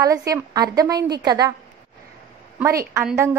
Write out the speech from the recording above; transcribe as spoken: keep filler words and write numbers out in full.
ఆలస్యం అర్థమైంది కదా. మరి అందంగా.